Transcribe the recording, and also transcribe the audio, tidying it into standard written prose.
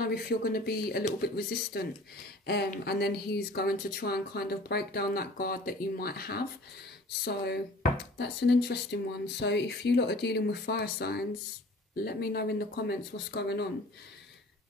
If you're going to be a little bit resistant, and then he's going to try and kind of break down that guard that you might have. So that's an interesting one. So if you lot are dealing with fire signs, let me know in the comments what's going on.